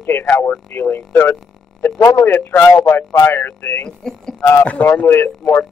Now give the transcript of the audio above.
How we're feeling. So it's normally a trial by fire thing. Normally it's more